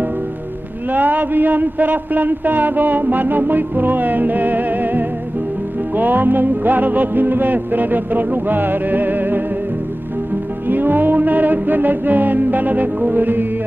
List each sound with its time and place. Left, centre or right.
0.9 s a man's voice: right
10.7 s a man's voice: right